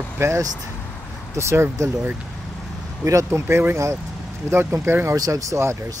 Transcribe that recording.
Best to serve the Lord without comparing ourselves to others.